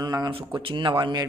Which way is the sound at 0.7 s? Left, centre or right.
Right.